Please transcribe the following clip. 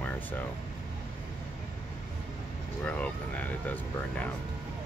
So we're hoping that it doesn't burn down.